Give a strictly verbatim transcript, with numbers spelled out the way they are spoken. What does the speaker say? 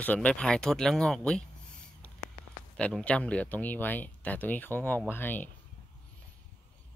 สวนใบพายทดแล้วงอกเว้ย แต่ลุงจ้ำเหลือตรงนี้ไว้ แต่ตรงนี้เขางอกมาให้